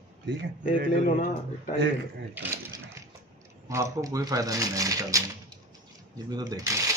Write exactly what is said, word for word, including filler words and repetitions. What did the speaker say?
ठीक है। एक ले लो ना, एक एक एक। आपको कोई फायदा नहीं है इंशाल्लाह, ये भी तो देखें।